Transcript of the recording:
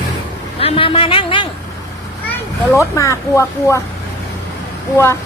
มา มา มา นั่ง นั่ง เดี๋ยวรถมา กลัว กลัว กลัว